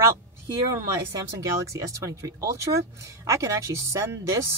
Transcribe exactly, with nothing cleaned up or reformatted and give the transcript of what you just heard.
Out here on my Samsung Galaxy S twenty-three Ultra, I can actually send this.